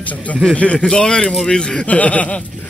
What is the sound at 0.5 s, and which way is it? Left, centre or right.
Speech, left.